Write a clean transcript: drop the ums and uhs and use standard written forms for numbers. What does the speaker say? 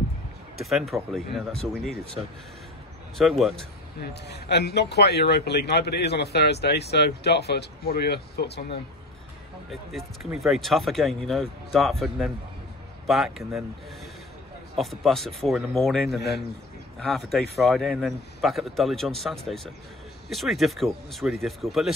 Defend properly, you know, that's all we needed. So it worked. And not quite a Europa League night, but it is on a Thursday. So Dartford, what are your thoughts on them? It's going to be very tough again, you know, Dartford and then back and then off the bus at 4 in the morning and then half a day Friday and then back at the Dulwich on Saturday. So it's really difficult. It's really difficult. But listen,